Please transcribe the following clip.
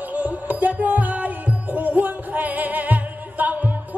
จะได้ควงแขน สั่ง